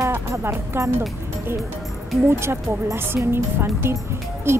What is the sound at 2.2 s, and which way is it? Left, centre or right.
Speech, right.